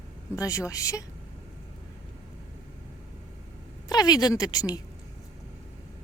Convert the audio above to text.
Obraziłaś się? Prawie identyczni.